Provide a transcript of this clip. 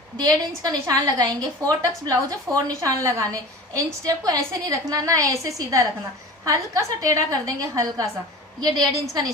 1.5 inch का निशान लगाएंगे। 4 टक्स ब्लाउज है, 4 निशान लगाने। इंच टेप को ऐसे नहीं रखना, ना ऐसे सीधा रखना, हल्का सा टेढ़ा कर देंगे, हल्का सा। ये 1.5 इंच का।